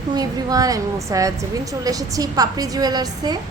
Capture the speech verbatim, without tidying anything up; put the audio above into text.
Everyone, আমি মুসারাত জেবিন চলে এসেছি পাপড়ি জুয়েলার্সে।